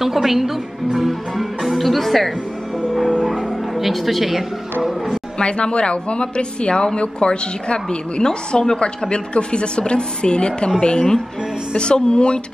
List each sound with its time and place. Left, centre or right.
0.0 s a woman's voice: centre
3.3 s a woman's voice: centre
5.4 s speech: left